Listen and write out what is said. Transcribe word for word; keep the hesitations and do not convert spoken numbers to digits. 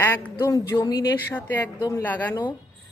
একদম জমিনের সাথে একদম লাগানো।